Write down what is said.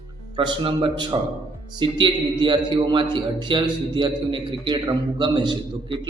પ્રશ્ન નંબર 6, 70 વિદ્યાર્થીઓમાંથી 28 વિદ્યાર્થીઓને ક્રિકેટ રમવું ગમે છે, તો કેટલા?